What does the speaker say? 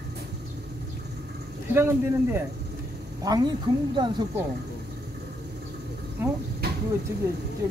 해당은 되는데 방이 근무도 안 섰고, 어? 그 저기.